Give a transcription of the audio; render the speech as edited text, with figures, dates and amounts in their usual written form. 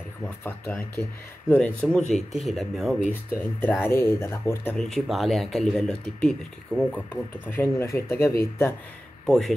Come ha fatto anche Lorenzo Musetti, che l'abbiamo visto entrare dalla porta principale anche a livello ATP, perché comunque appunto facendo una certa gavetta poi.